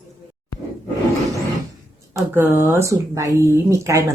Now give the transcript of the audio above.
अगं सुनबाई, मी काय.